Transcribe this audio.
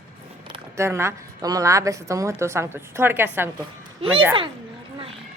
तर ना तुम्हाला अभ्यासाचं महत्त्व सांगतो, थोडक्यात सांगतो. म्हणजे सांगणार नाही.